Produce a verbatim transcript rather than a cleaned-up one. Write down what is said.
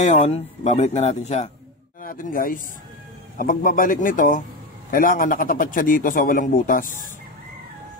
Ngayon, babalik na natin siya. Natin guys, ang pagbabalik nito, kailangan nakatapat siya dito sa walang butas.